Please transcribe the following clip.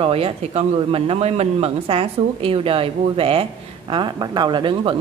Rồi á, thì con người mình nó mới minh mẫn, sáng suốt, yêu đời, vui vẻ. Đó, bắt đầu là đứng vững.